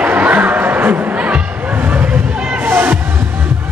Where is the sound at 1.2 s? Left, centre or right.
Right.